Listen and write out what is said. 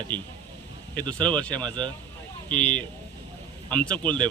हे दुसरं वर्ष आहे माझं की आमचं कुलदैवत.